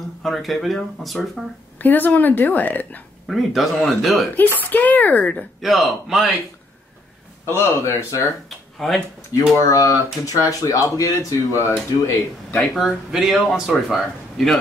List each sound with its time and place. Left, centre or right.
0.2 s speech: centre
1.8 s a woman's voice: left
3.3 s speech: centre
4.4 s a woman's voice: left
5.6 s speech: centre
7.4 s a man's voice: left
8.7 s speech: centre
9.7 s a man's voice: left
12.4 s speech: centre